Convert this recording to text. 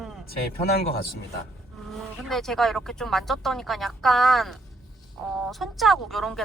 제일 편한 것 같습니다. 근데 제가 이렇게 좀 만졌더니까 약간 손자국 이런 게.